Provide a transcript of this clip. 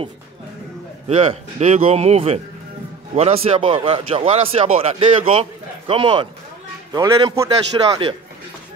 Yeah, there you go, moving. What I say about that? There you go. Come on. Don't let him put that shit out there.